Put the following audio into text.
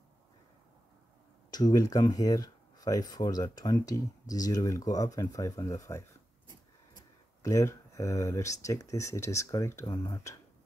2 will come here, 5 4s are 20, the 0 will go up, and 5 1s are 5. Clear? Let's check this, it is correct or not.